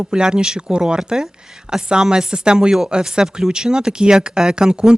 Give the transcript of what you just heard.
Найпопулярніші курорти, а саме з системою "все включено", такі як Канкун.